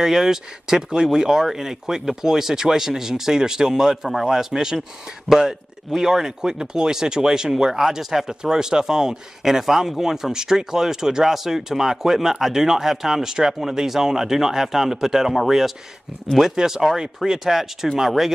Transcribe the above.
Typically, we are in a quick deploy situation. As you can see, there's still mud from our last mission, but we are in a quick deploy situation where I just have to throw stuff on. And if I'm going from street clothes to a dry suit to my equipment, I do not have time to strap one of these on. I do not have time to put that on my wrist. With this already pre-attached to my regular